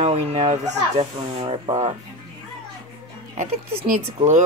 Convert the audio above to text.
Now we know this is definitely a ripoff. I think this needs glue.